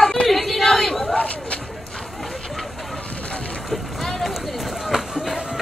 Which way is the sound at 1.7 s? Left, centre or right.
Centre.